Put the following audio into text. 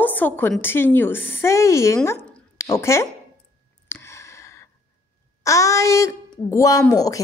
Also continue saying, okay, I Guamo, okay,